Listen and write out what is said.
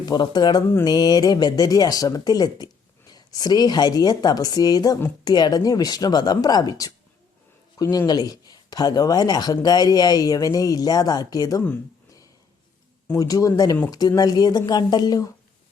പുറത്തു കടന്ന് നേരെ ബദരി ആശ്രമത്തിലെത്തി. ശ്രീഹരിയെ തപസ് ചെയ്ത് മുക്തിയടഞ്ഞ് വിഷ്ണുപദം പ്രാപിച്ചു. കുഞ്ഞുങ്ങളെ, ഭഗവാൻ അഹങ്കാരിയായ യവനെ ഇല്ലാതാക്കിയതും മുചുകുന്ദന് മുക്തി നൽകിയതും കണ്ടല്ലോ.